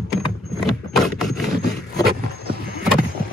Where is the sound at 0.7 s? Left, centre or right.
Centre.